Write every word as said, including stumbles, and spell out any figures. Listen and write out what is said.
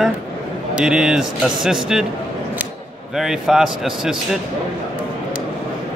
It is assisted, very fast assisted.